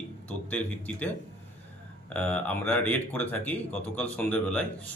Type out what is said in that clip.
তথ্যের ভিত্তিতে আমরা রেড করে থাকি গতকাল সন্ধ্যেবেলায়।